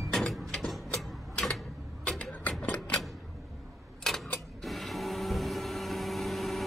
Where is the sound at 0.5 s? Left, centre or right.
Centre.